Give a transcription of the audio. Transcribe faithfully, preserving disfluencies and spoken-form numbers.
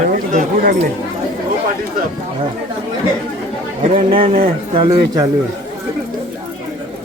भरपूर टाकले. हा. अरे नाही नाही, चालू आहे, चालू आहे.